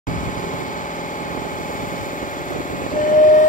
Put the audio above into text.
(no speech)